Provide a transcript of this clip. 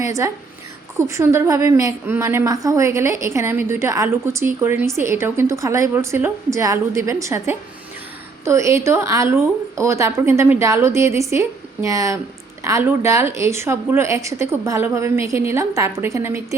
হয়ে যায়। খুব সুন্দরভাবে মানে মাখা হয়ে গেলে এখানে আমি দুইটা আলু কুচি করে নিছি। এটাও কিন্তু খালাই বলছিল যে আলু দিবেন সাথে। তো এই তো আলু ও তারপর কিন্তু আমি ডালও দিয়ে দিছি। আলু ডাল এই সবগুলো একসাথে খুব ভালোভাবে মেখে নিলাম। তারপর এখানে আমি